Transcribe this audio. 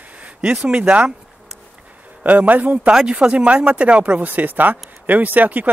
Isso me dá mais vontade de fazer mais material para vocês, tá? Eu encerro aqui com